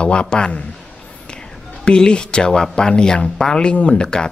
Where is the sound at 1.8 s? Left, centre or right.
Left.